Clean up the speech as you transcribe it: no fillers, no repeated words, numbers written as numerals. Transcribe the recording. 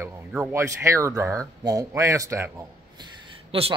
long. Your wife's hair dryer won't last that long. Listen,